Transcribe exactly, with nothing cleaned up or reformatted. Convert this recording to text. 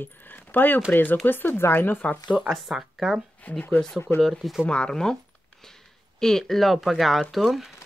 Poi ho preso questo zaino fatto a sacca di questo colore tipo marmo e l'ho pagato.